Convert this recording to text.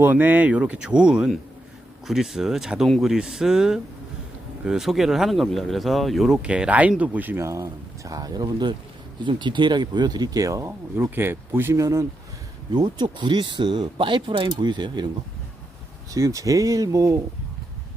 이번에 이렇게 좋은 구리스, 자동 구리스 소개를 하는 겁니다. 그래서 요렇게 라인도 보시면, 자, 여러분들 좀 디테일하게 보여드릴게요. 요렇게 보시면은 요쪽 구리스 파이프 라인 보이세요? 이런 거 지금 제일 뭐